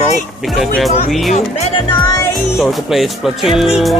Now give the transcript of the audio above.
Because we have a Wii U, so we can play Splatoon.